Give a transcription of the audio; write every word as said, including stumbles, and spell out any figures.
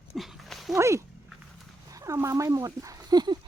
อุ้ย เอามาไม่หมด